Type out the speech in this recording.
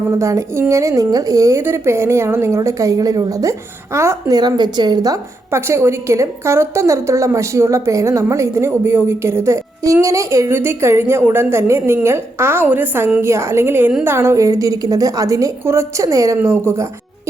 ാണ്. ഇങ്ങനെ നിങ്ങൾ ഏതൊരു പേനയാണോ നിങ്ങളുടെ കൈകളിലുള്ളത് ആ നിറം വെച്ച് എഴുതാം. പക്ഷേ ഒരിക്കലും കറുത്ത നിറത്തിലുള്ള മഷിയുള്ള പേന നമ്മൾ ഇതിന് ഉപയോഗിക്കരുത്. ഇങ്ങനെ എഴുതി കഴിഞ്ഞ ഉടൻ തന്നെ നിങ്ങൾ ആ ഒരു സംഖ്യ അല്ലെങ്കിൽ എന്താണോ എഴുതിയിരിക്കുന്നത് അതിനെ കുറച്ച് നേരം നോക്കുക.